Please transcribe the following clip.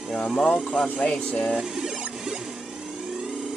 You're a Mall Club racer.